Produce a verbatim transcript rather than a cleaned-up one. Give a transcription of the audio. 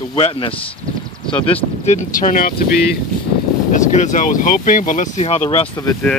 The wetness. So this didn't turn out to be as good as I was hoping, but let's see how the rest of it did.